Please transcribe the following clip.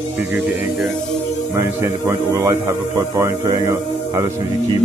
Please go to anchor, minus center point over light, have a plot point triangle, have a smoothie key.